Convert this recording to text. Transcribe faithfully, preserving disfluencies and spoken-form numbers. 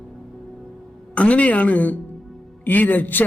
അങ്ങനെയാണ് ഈ രക്ഷ.